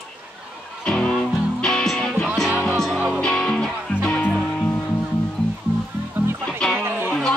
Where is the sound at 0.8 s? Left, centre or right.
Centre.